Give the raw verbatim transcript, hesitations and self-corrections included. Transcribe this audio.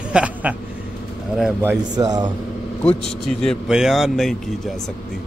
अरे भाई साहब, कुछ चीज़ें बयान नहीं की जा सकती।